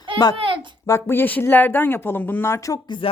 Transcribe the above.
Bak. Evet. Bak bu yeşillerden yapalım. Bunlar çok güzel.